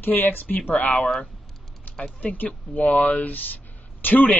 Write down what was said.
KXP per hour. I think it was 2 days.